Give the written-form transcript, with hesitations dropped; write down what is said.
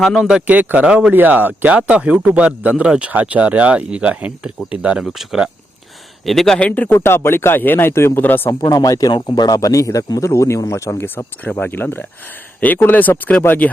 11ಕ್ಕೆ ಕರಾವಳಿಯ ಖ್ಯಾತ ಯೂಟ್ಯೂಬರ್ ಧನರಾಜ್ ಆಚಾರ್ಯ ಈಗ ಎಂಟ್ರಿ ಕೊಟ್ಟಿದ್ದಾರೆ ವೀಕ್ಷಕರ. ಇದೀಗ ಎಂಟ್ರಿ ಕೊಟ್ಟ ಬಳಿಕ ಏನಾಯಿತು ಎಂಬುದರ ಸಂಪೂರ್ಣ ಮಾಹಿತಿ ನೋಡ್ಕೊಂಬೇಡ ಬನ್ನಿ. ಇದಕ್ಕೆ ಮೊದಲು ನೀವು ನಮ್ಮ ಚಾನಲ್ಗೆ ಸಬ್ಸ್ಕ್ರೈಬ್ ಆಗಿಲ್ಲ ಅಂದ್ರೆ ಈ ಕೂಡಲೇ ಸಬ್ಸ್ಕ್ರೈಬ್ ಆಗಿ.